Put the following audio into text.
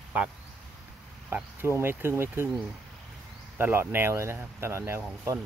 ปักช่วงเมตรครึ่งเมตรครึ่ง ตลอดแนวเลยนะครับตลอดแนวของต้น